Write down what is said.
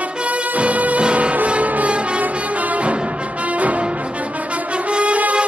(no speech)